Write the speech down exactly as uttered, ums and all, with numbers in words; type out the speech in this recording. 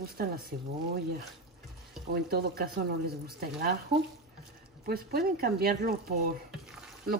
Gusta la cebolla o en todo caso no les gusta el ajo, pues pueden cambiarlo por, no.